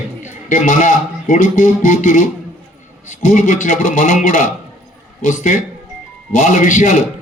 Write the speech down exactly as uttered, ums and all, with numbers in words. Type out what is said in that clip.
అంటే మన కొడుకు కూతురు స్కూల్కి వచ్చినప్పుడు మనం కూడా వస్తే వాళ్ళ విషయాలు.